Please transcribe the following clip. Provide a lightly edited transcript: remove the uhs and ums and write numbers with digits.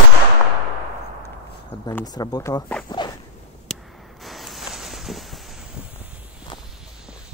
Одна не сработала.